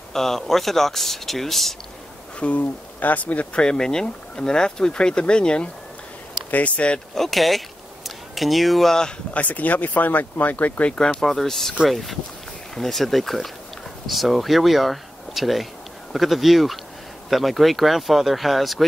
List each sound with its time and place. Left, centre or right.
0.1 s speech: centre
2.6 s speech: left
3.5 s speech: centre
7.2 s speech: centre
9.3 s speech: left
10.9 s speech: left
11.1 s speech: centre